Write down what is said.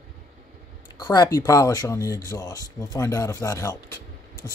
Crappy polish on the exhaust. We'll find out if that helped. Let's